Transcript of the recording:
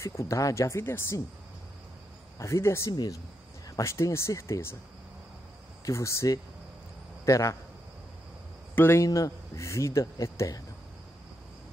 Dificuldade, a vida é assim. A vida é assim mesmo. Mas tenha certeza que você terá plena vida eterna.